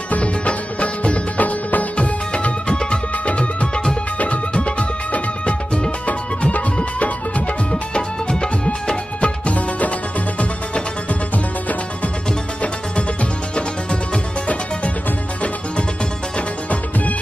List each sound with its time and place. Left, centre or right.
0.1 s music: left
2.0 s music: left
9.2 s music: left
12.9 s music: left